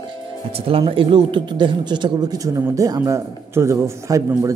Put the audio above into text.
আচ্ছা, তাহলে আমরা এগুলো উত্তর তো দেখানোর চেষ্টা করবো কিছুক্ষণের মধ্যে। আমরা চলে যাবো 5 নম্বরে।